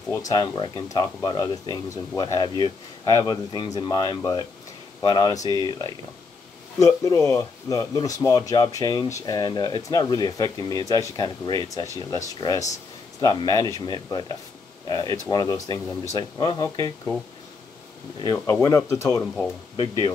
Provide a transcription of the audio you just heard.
Full time where I can talk about other things and what have you. I have other things in mind, but honestly, like, you know, little small job change, and it's not really affecting me. It's actually kind of great. It's actually less stress. It's not management, but it's one of those things I'm just like, well, okay, cool. I went up the totem pole. Big deal.